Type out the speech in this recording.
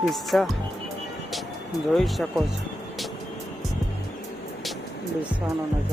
ડીસા જોઈ શકો છો, ડીસાનો નજારો.